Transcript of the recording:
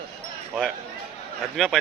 Ouais.